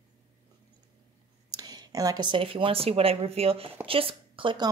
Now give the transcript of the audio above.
And like I said, if you want to see what I reveal, just click on